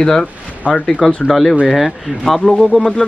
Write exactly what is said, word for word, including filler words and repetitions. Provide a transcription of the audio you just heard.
इधर आर्टिकल्स डाले हुए हैं आप लोगों को, मतलब।